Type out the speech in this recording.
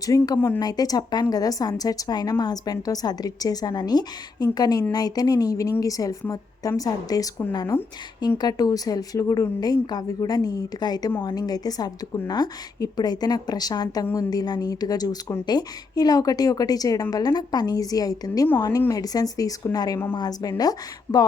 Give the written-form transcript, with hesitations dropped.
ఇంకా మొన్న అయితే చెప్పాను కదా సన్సెట్స్ పైన మా హస్బెండ్తో సదిరిచ్చేసానని. ఇంకా నిన్న అయితే నేను ఈవినింగ్ ఈ సెల్ఫ్ మొత్తం సర్దేసుకున్నాను. ఇంకా 2 సెల్ఫ్లు కూడా ఉండే, ఇంకా అవి కూడా నీట్గా అయితే మార్నింగ్ అయితే సర్దుకున్నా. ఇప్పుడైతే నాకు ప్రశాంతంగా ఉంది ఇలా నీట్గా చూసుకుంటే. ఇలా ఒకటి ఒకటి చేయడం వల్ల నాకు పని ఈజీ అవుతుంది. మార్నింగ్ మెడిసిన్స్ తీసుకున్నారేమో మా హస్బెండ్.